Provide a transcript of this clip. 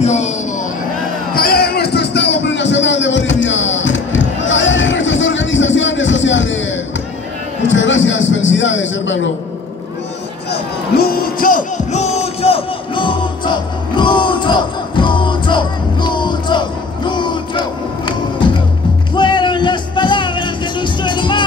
Jallalla nuestro Estado Plurinacional de Bolivia. Jallalla nuestras organizaciones sociales. Muchas gracias, felicidades, hermano. Lucho, lucho, lucho, lucho, lucho, lucho, lucho. Fueron las palabras de nuestro hermano.